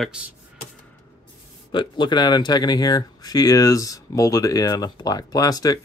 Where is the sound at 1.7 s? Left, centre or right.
Centre.